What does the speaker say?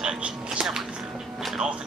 It's everything. And often.